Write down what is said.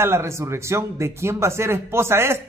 La resurrección, ¿de quién va a ser esposa esta?